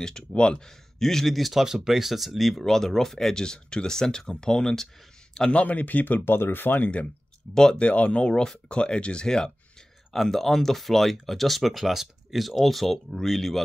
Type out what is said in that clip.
Finished well. Usually these types of bracelets leave rather rough edges to the center component, and not many people bother refining them, but there are no rough cut edges here, and the on-the-fly adjustable clasp is also really well.